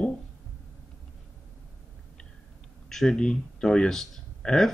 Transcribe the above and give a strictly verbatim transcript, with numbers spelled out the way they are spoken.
Czyli to jest F.